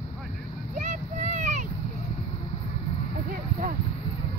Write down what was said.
I can't stop.